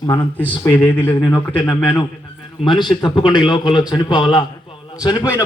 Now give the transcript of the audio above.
మనం తీసిపోయేది ఏది లేదు. నేను ఒకటే నమ్మాను, మనిషి తప్పకుండా ఈ లోకంలో చనిపోవాలా. చనిపోయిన.